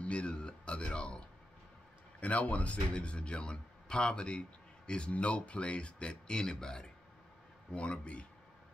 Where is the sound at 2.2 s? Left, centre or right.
Left.